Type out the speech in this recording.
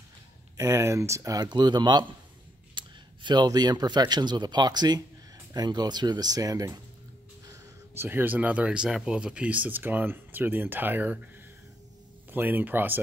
and glue them up, fill the imperfections with epoxy, and go through the sanding. So here's another example of a piece that's gone through the entire planing process.